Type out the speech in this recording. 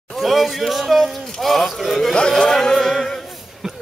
Mooie stad achter de duinen.